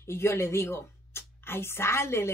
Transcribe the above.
Y yo le digo, ahí sale, le